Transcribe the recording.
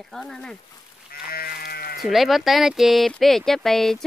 Txhum lawv pob tawb no ces peb yuav coj pais.